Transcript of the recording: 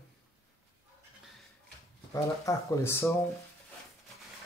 Para a coleção.